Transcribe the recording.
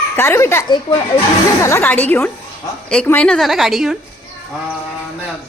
का रे बेटा, एक महिना झाला गाडी घेऊन? एक महिना झाला गाडी घेऊन? नाही.